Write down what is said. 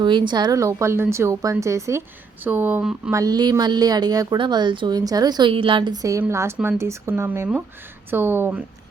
చూపించారు లోపల నుంచి ఓపెన్ చేసి. సో మళ్ళీ మళ్ళీ అడిగా కూడా వాళ్ళు చూపించారు. సో ఇలాంటిది same last month తీసుకున్నాం మేము. సో.